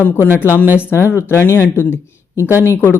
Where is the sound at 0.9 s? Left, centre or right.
Left.